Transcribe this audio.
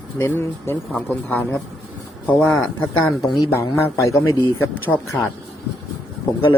เน้นความทนทานครับ เพราะว่าถ้าก้านตรงนี้บางมากไปก็ไม่ดีครับ ชอบขาด ผมก็เลย